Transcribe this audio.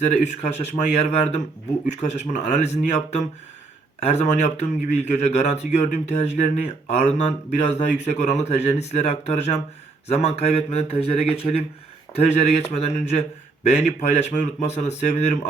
Sizlere 3 karşılaşmaya yer verdim. Bu 3 karşılaşmanın analizini yaptım. Her zaman yaptığım gibi ilk önce garanti gördüğüm tercihlerini, ardından biraz daha yüksek oranlı tercihlerini sizlere aktaracağım. Zaman kaybetmeden tercihlere geçelim. Tercihlere geçmeden önce beğenip paylaşmayı unutmazsanız sevinirim.